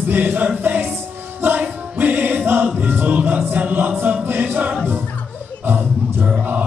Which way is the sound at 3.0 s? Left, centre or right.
Right.